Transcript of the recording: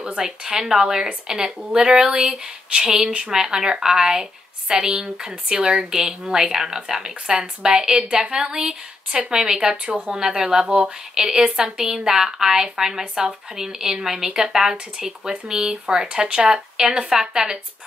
It was like $10 and it literally changed my under eye setting concealer game. Like, I don't know if that makes sense, but it definitely took my makeup to a whole nother level. It is something that I find myself putting in my makeup bag to take with me for a touch-up, and the fact that it's